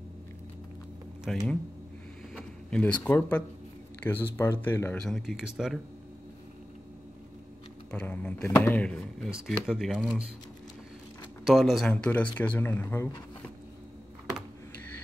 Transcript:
Está bien. El scorepad, que eso es parte de la versión de Kickstarter, para mantener escritas, digamos, todas las aventuras que hace uno en el juego.